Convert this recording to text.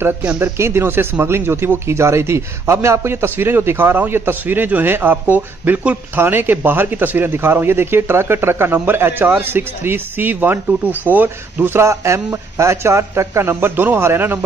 Truck के अंदर कई दिनों से स्मगलिंग जो थी वो की जा रही थी। अब मैं आपको ये तस्वीरें जो दिखा रहा हूं, ये तस्वीरें जो हैं आपको बिल्कुल थाने के बाहर की तस्वीरें दिखा रहा हूं। ये देखिए ट्रक का number HR 63C1224, दूसरा MHR truck का नंबर, दोनों हरियाणा नंबर।